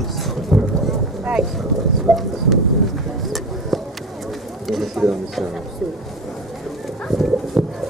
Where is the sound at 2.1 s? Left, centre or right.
Centre.